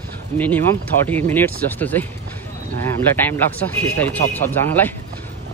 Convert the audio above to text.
Minimum 30 minutes जस्तो चाहिँ हामीलाई टाइम लाग्छ यसरी छप छप जानलाई।